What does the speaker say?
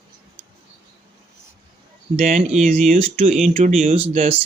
Than is used to introduce the